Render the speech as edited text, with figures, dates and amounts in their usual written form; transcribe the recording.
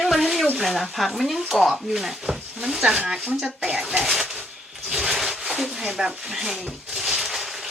ยังมันทันยุบเลยล่ะผักมันยังกรอบอยู่น่ะ มันจะหักมันจะแตกได้ คลุกให้แบบให้